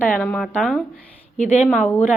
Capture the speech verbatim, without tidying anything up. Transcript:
అనమాట. ఇదే మా ఊరు.